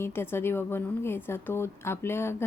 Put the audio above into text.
त्याचा दिवा बनवून घ्यायचा. तो आपल्या.